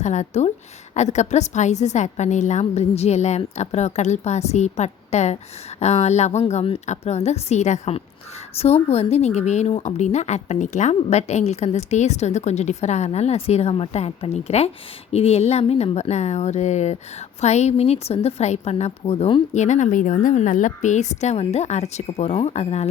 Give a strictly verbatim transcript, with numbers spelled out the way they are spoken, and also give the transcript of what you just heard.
மசாலா தூள். அதுக்கப்புறம் spices add பண்ணிடலாம். பிரிஞ்சி இலை, அப்புறம் கடல் பாசி, பட்டை, லவங்கம், அப்புறம் வந்து சீரகம். சோம்பு வந்து நீங்கள் வேணும் அப்படின்னா ஆட் பண்ணிக்கலாம். பட் எங்களுக்கு அந்த டேஸ்ட் வந்து கொஞ்சம் டிஃபர் ஆகிறனால நான் சீரகம் மட்டும் ஆட் பண்ணிக்கிறேன். இது எல்லாமே நம்ம நான் ஒரு ஃபைவ் மினிட்ஸ் வந்து ஃப்ரை பண்ணால் போதும். ஏன்னா நம்ம இதை வந்து நல்லா பேஸ்ட்டாக வந்து அரைச்சிக்க போகிறோம். அதனால்.